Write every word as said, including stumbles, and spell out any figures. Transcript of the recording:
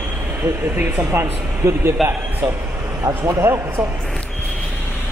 I think it's sometimes good to give back. So I just wanted to help. That's all.